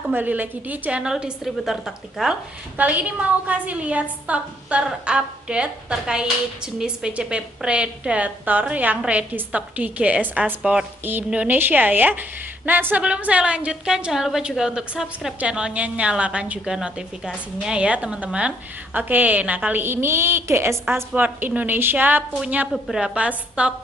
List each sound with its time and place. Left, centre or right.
0.1 s a woman's voice: right
1.4 s a woman's voice: centre
2.8 s a woman's voice: right
18.9 s a woman's voice: right
21.1 s a woman's voice: right